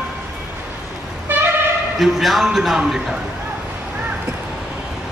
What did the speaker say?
दिव्यांग नाम लिखा गया।